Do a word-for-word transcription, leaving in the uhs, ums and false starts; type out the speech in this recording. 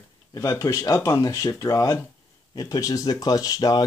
If I push up on the shift rod, it pushes the clutch dog.